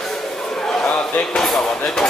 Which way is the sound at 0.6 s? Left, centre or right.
Centre.